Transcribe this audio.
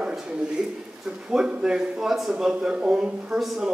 Opportunity to put their thoughts about their own personal